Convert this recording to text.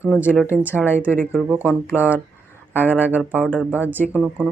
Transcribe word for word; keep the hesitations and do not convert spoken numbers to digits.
কোনো জিলোটিন ছাড়াই তৈরি করব, cornflour, agar agar powder বা যে কোনো কোনো।